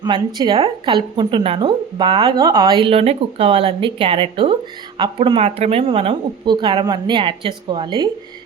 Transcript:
మంచిగా కలుపుకుంటున్నాను. బాగా ఆయిల్లోనే కుక్ అవ్వాలండి క్యారెట్. అప్పుడు మాత్రమే మనం ఉప్పు కారం అన్నీ యాడ్ చేసుకోవాలి.